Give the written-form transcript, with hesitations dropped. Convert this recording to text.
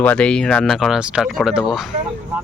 বাদেই রান্না করা স্টার্ট করে দেবো।